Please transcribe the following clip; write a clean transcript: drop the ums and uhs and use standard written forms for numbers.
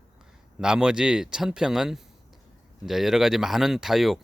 나머지 1000평은 이제 여러 가지 많은 다육.